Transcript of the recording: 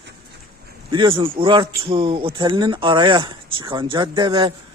Biliyorsunuz Urartu Oteli'nin araya çıkan cadde ve